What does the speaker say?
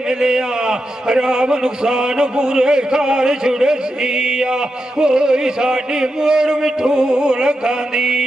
ملیا، رب نقصان پورے کر چھڑیسی آ۔ اوئے ساڈی موڑ مٹھو لکھاں دی۔